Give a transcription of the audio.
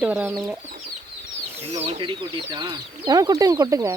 வரானுங்க. எங்க உன் செடி கொட்டிட்டான்? ஆ, கொட்டுங்க கொட்டுங்க.